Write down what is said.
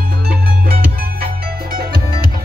(no speech)